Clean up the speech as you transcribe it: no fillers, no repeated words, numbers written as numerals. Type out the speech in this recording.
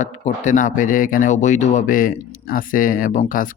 করতে না পেরে এখানে অবৈধভাবে আছে এবং কাজ।